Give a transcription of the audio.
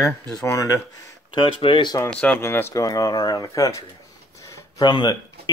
Just wanted to touch base on something that's going on around the country. From the